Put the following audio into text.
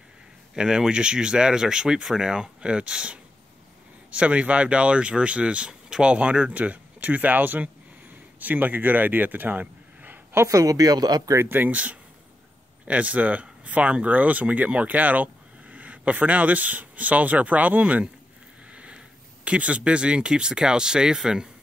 And then we just use that as our sweep for now. It's $75 versus $1,200 to $2,000. Seemed like a good idea at the time. Hopefully we'll be able to upgrade things as the farm grows and we get more cattle. But for now, this solves our problem and keeps us busy and keeps the cows safe and